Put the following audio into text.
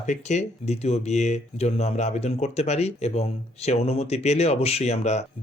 সাপেক্ষে দ্বিতীয় বিয়ের জন্য আমরা আবেদন করতে পারি এবং সে অনুমতি পেলে অবশ্যই আমরা।